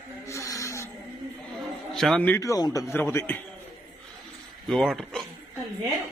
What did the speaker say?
చాలా నీట్గా ఉంటుంది తిరుపతి వాటర్.